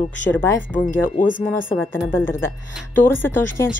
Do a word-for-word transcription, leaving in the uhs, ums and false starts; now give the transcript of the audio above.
Kusherbayev bunga o'z munosabatini bildirdi. To'g'risi, Toshkent.